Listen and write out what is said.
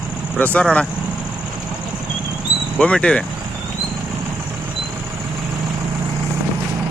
ಪ್ರಸಾರಣ ಭೂಮಿ ಟಿವಿ.